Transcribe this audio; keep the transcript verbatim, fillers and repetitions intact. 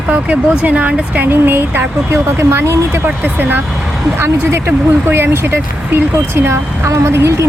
কাউকে বোঝে না, আন্ডারস্ট্যান্ডিং নেই, তারপর কেউ কাউকে মানিয়ে নিতে পারতেছে না। আমি যদি একটা ভুল করি, আমি সেটা ফিল করছি না, আমার মধ্যে গিলটি।